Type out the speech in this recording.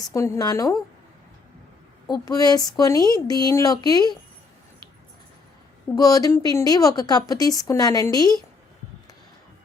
వేసుకుంటున్నాను. ఉప్పు వేసుకొని దీనిలోకి గోధుమ పిండి ఒక కప్పు తీసుకున్నానండి.